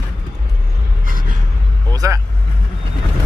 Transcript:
What was that?